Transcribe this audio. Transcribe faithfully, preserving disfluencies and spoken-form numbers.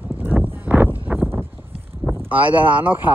Nei, den er nok her.